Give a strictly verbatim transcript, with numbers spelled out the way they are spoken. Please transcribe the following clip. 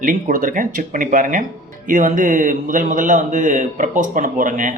Link கொடுத்துருக்கேன், check பண்ணி பாருங்கள். இது வந்து முதல் முதல்ல வந்து ப்ரப்போஸ் பண்ண போகிறேங்க.